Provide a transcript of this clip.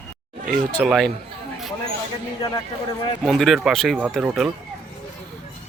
এই হচ্ছে লাইন। মন্দিরের পাশেই ভাতের হোটেল।